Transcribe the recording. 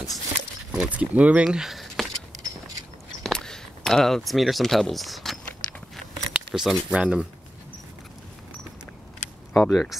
Let's keep moving. Let's meter some pebbles for some random objects.